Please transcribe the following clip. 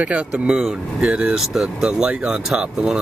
Check out the moon. It is the light on top, the one